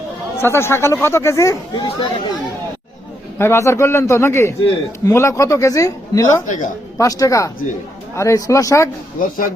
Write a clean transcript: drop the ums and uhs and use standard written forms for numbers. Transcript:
চাচা, শাকালু কত কেজি? ভাই, বাজার করলেন তো নাকি? মূলা কত কেজি নিল? 5 টাকা। আর এই ছোলা শাক? শাক।